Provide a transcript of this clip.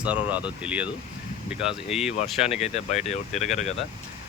వస్తారో రాదో తెలియదు. Because ఈ వర్షానికైతే బయట ఎవరు తిరగరు కదా.